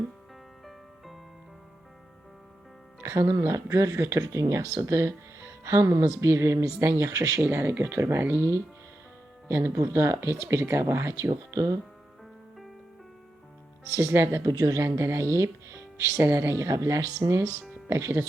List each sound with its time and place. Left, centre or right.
0.6 s music: centre
3.0 s speech: right
6.3 s speech: right
7.1 s speech: right
7.6 s speech: right
9.5 s speech: right
9.7 s speech: right
10.6 s speech: right
13.8 s speech: right
16.6 s speech: right